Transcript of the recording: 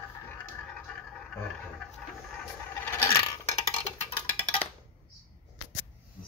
Okay.